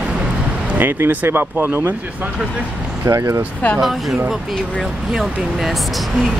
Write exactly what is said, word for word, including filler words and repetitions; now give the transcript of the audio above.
Anything to say about Paul Newman? Can I get a? Oh, he will be real. He'll be missed. He.